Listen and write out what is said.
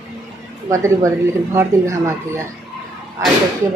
बदरी बदरी, लेकिन भर दिन घामा किया। आज देखिए।